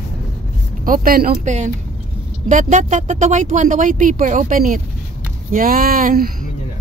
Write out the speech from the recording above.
Open, open. The white one, the white paper, open it. Yan.